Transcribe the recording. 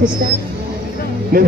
Está.